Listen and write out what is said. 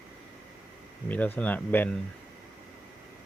มีลักษณะแบน